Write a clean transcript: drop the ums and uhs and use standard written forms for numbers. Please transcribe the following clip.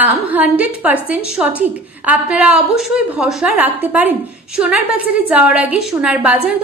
দাম 100% সঠিক। আপনারা অবশ্যই ভরসা রাখতে পারেন। সোনার বাজারে যাওয়ার আগে সোনার বাজার।